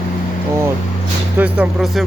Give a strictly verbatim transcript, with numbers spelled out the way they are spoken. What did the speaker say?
От. Хтось там просив.